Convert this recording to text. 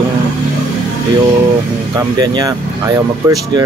Yung kambya niya, ayaw mag first gear.